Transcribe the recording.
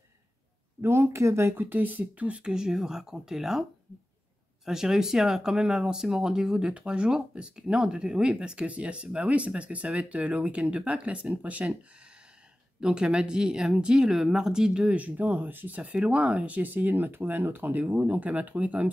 Donc, bah, écoutez, c'est tout ce que je vais vous raconter là. Enfin, j'ai réussi à quand même avancer mon rendez-vous de 3 jours. Parce que, non, oui, parce que, bah oui, c'est parce que ça va être le week-end de Pâques la semaine prochaine. Donc, elle me dit le mardi 2. Je lui dis non, si ça fait loin. J'ai essayé de me trouver un autre rendez-vous. Donc, elle m'a trouvé quand même.